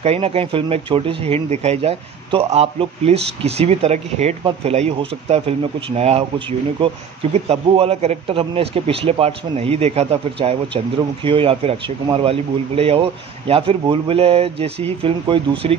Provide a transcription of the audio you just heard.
कहीं ना कहीं फिल्म में एक छोटी सी हिंट दिखाई जाए। तो आप लोग प्लीज़ किसी भी तरह की हेट मत फैलाइए। हो सकता है फिल्म में कुछ नया हो, कुछ यूनिक हो, क्योंकि तब्बू वाला कैरेक्टर हमने इसके पिछले पार्ट्स में नहीं देखा था। फिर चाहे वो चंद्रमुखी हो या फिर अक्षय कुमार वाली भूल भुलैया हो या फिर भूल भुलैया जैसी ही फिल्म कोई दूसरी।